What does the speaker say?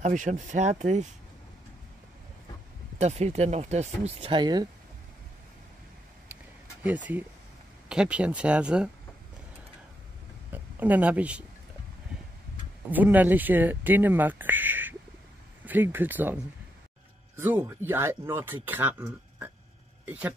Habe ich schon fertig. Da fehlt ja noch der Fußteil. Hier ist die Käppchenferse. Und dann habe ich wunderliche Dänemark-Fliegenpilzsocken. So, ihr alten Nordseekrabben. Ich habe